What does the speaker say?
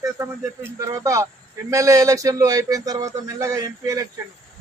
చేస్తామని చెప్పేసిన తర్వాత ఎమ్మెల్యే ఎలక్షన్లు అయిపోయిన తర్వాత మెల్లగా ఎంపీ ఎలక్షన్.